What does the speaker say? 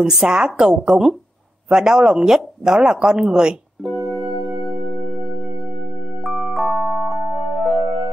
Xá, cầu cống, và đau lòng nhất đó là con người.